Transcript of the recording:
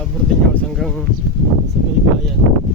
Boarding house hanggang sa may bayan.